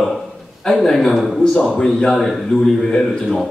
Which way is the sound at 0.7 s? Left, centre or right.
Centre.